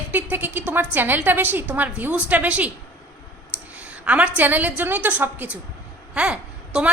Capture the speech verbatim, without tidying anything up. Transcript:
সেফটির থেকে কি তোমার চ্যানেলটা বেশি, তোমার ভিউজটা বেশি? আমার চ্যানেলের জন্যই তো সব কিছু। হ্যাঁ, তোমার।